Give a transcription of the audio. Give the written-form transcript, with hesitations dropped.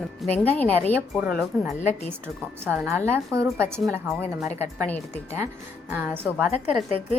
வெங்காயம் நிறைய போடுற அளவுக்கு நல்ல டேஸ்ட் இருக்கும். ஸோ அதனால் ஒரு பச்சை மிளகாவும் இந்த மாதிரி கட் பண்ணி எடுத்துக்கிட்டேன். ஸோ வதக்கிறதுக்கு.